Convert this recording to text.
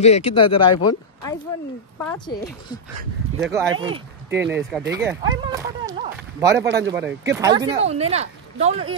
कितना है तेरा आईफोन? आईफोन 5 है। देखो, आईफोन 10 है इसका, ठीक है। मलाई पठा ल। भरे पठाइदिन्छु, भरे। के फाल्दिनँ? हुँदैन डाउनलोड।